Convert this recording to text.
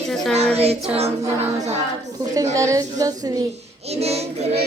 세상을 이처럼 사랑하사 독생자를 주셨으니 이는 그를.